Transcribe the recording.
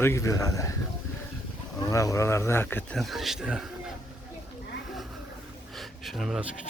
Gibi yani. Vallahi buralarda hakikaten işte şunu biraz küçük.